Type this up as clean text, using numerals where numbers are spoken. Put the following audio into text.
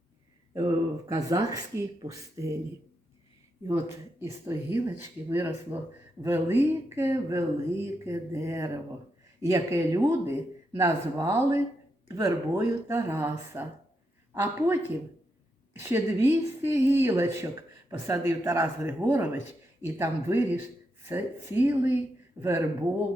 В казахській пустелі. І от із тої гілочки виросло велике-велике дерево, яке люди назвали вербою Тараса. А потім ще 200 гілочок посадив Тарас Григорович, і там виріс цілий вербовий.